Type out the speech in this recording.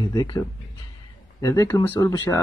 هذاك المسؤول باش.